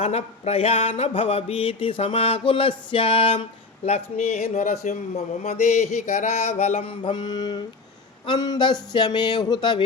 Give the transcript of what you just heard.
ప్రయాణ భవభీతి సమాకులస్య లక్ష్మీ నరసింహ మమ దేహి కరావలంబం. అంధస్య మే హృత.